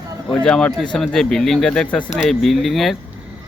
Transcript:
ওই যে আমার পিছনে যে বিল্ডিংটা দেখতেছেন, এই বিল্ডিংয়ের